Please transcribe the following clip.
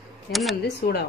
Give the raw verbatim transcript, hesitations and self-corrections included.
எண்ணெய் வந்து சூடாகும்.